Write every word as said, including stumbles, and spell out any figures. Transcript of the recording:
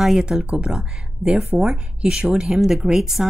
Ayat al-Kubra. Therefore, he showed him the great sign.